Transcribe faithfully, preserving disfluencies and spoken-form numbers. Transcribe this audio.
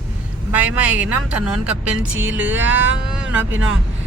ใบไม้นำถนนก็เป็นสีเหลืองเนาะพี่น้อง